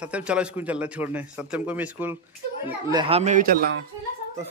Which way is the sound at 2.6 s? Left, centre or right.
Centre.